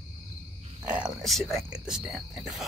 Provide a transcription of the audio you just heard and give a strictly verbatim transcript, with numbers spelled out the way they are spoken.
Yeah, let me see if I can get this damn thing to focus.